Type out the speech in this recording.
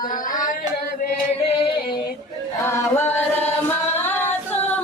ಬೇಡೆ ಅವರ ಮಾತು.